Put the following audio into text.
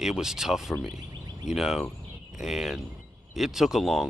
It was tough for me, and it took a long